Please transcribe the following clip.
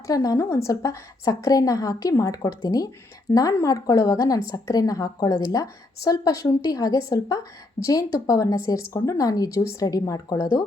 ನಾನು ಒಂದು ಸ್ವಲ್ಪ ಸಕ್ಕರೆನ ಹಾಕಿ ಮಾಡಿಕೊಡ್ತೀನಿ. ನಾನು ಮಾಡ್ಕೊಳ್ಳೋವಾಗ ನಾನು ಸಕ್ಕರೆನ ಹಾಕ್ಕೊಳ್ಳೋದಿಲ್ಲ, ಸ್ವಲ್ಪ ಶುಂಠಿ ಹಾಗೆ ಸ್ವಲ್ಪ ಜೇನುತುಪ್ಪವನ್ನು ಸೇರಿಸ್ಕೊಂಡು ನಾನು ಈ ಜ್ಯೂಸ್ ರೆಡಿ ಮಾಡ್ಕೊಳ್ಳೋದು.